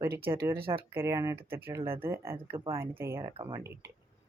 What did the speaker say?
ഒരു ചെറിയൊരു ശർക്കരയാണ് എടുത്തിട്ടുള്ളത്, അതൊക്കെ പാനി തയ്യാറാക്കാൻ വേണ്ടിയിട്ട്.